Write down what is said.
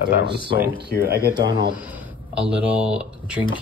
That one's so cute. I get Donald. A little drinking.